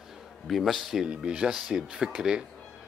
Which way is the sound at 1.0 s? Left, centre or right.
Centre.